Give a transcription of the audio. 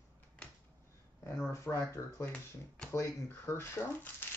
And a refractor Clayton Kershaw.